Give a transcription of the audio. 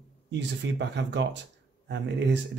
Use the feedback I've got. It